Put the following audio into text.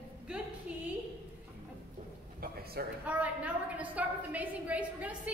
Good key. Okay, sorry. All right, now we're going to start with Amazing Grace. We're going to sing.